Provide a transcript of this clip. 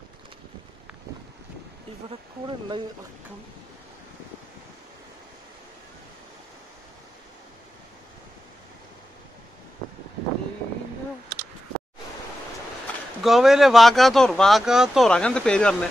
ഇവിടെ കൂടെ ഉള്ള ഇറക്കം. ഗോവയിലെ വാഗാതോർ അങ്ങനത്തെ പേര് പറഞ്ഞത്.